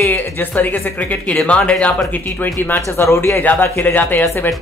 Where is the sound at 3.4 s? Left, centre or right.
Left.